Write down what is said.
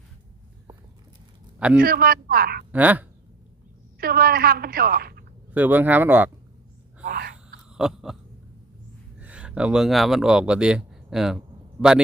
อัน ซื้อเบิ่งค่ะ ฮะ ซื้อเบิ่งค่ะมันจะออก ซื้อเบิ่งหามันออก เอาเบิ่งหามันออกก็ดีเออบัดนี้